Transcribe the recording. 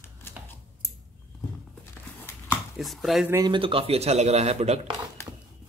इस price range में तो काफ़ी अच्छा लग रहा है प्रोडक्ट।